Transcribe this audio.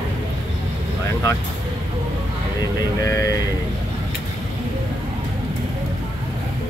Rồi ăn thôi. Liền liền đi.